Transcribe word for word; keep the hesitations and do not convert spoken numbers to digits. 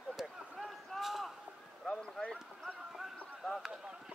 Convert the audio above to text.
Μπράβο Μιχαήλ.